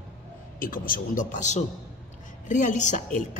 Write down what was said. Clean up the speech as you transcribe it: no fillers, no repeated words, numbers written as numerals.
Y como segundo paso, realiza el